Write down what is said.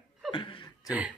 चलो।